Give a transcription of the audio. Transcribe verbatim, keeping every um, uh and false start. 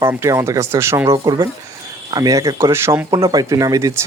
পাম্পটি আমাদের কাছ থেকে সংগ্রহ করবেন। আমি এক এক করে সম্পূর্ণ পাইপটি নামিয়ে দিচ্ছি।